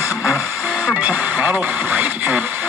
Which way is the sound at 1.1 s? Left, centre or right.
Right.